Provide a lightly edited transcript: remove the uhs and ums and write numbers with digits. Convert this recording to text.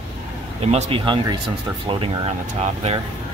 They must be hungry since they're floating around the top there.